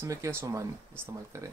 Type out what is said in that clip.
में क्या सामान इस्तेमाल करें?